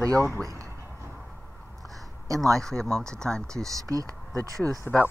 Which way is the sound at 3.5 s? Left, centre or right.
Right.